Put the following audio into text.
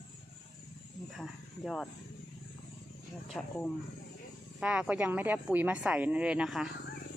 นี่ค่ะ ยอด ชะอม ป้าก็ยังไม่ได้เอาปุ๋ยมาใส่เลยนะคะ